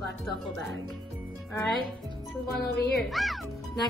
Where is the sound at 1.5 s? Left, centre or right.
Centre.